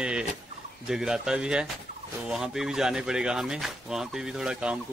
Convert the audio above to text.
जगराता भी है तो वहाँ पे भी जाने पड़ेगा हमें, वहाँ पे भी थोड़ा काम।